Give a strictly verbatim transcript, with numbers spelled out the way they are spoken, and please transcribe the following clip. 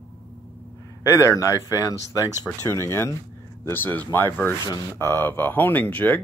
Hey there, knife fans. Thanks for tuning in. This is my version of a honing jig.